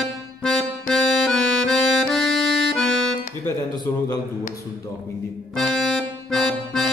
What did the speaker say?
Ripetendo solo dal 2 sul Do, quindi.